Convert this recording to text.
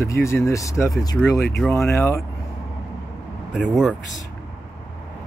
Of using this stuff, it's really drawn out, but it works.